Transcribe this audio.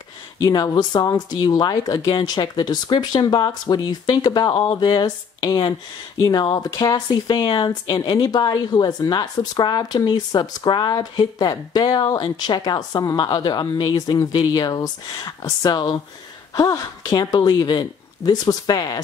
You know, what songs do you like? Again, check the description box. What do you think about all this? And, you know, all the Cassy fans and anybody who has not subscribed to me, subscribe, hit that bell, and check out some of my other amazing videos. So, can't believe it. This was fast.